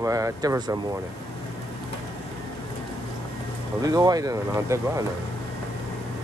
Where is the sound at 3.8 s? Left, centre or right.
Centre.